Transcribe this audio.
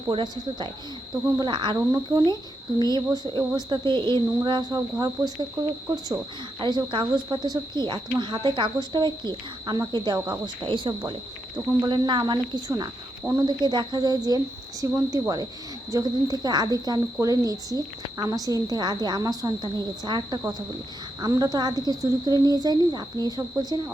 পড়ে আছে তো তাই। তখন বলে, আর অন্য কেউ নেই? তুমি এই অবস্থাতে এই নোংরা সব ঘর পরিষ্কার করছো, আর এসব কাগজপত্র সব কী, আর তোমার হাতে কাগজটা বা কী, আমাকে দাও কাগজটা, এসব বলে। তখন বলে, না মানে কিছু না। অন্যদিকে দেখা যায় যে শিবন্তী বলে, যতদিন থেকে আদিকে আমি কোলে নিয়েছি আমার সেদিন থেকে আদি আমার সন্তান হয়ে গেছে। আর একটা কথা বলি, আমরা তো আদিকে চুরি করে নিয়ে যাইনি, আপনি এসব বলছেন।